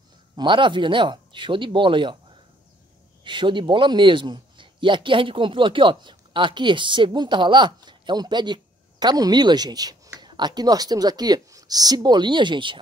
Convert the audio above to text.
Maravilha, né, ó? Show de bola aí, ó. Show de bola mesmo. E aqui a gente comprou aqui, ó. Aqui, segundo tava lá, é um pé de camomila, gente. Aqui nós temos aqui cebolinha, gente.